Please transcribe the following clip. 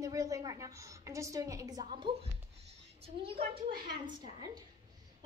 The real thing right now. I'm just doing an example. So when you go into a handstand,